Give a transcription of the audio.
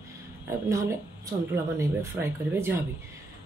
ନହେଲେ ସନ୍ତୁଳା ବନେଇବେ, ଫ୍ରାଏ କରିବେ, ଯାହା ବି।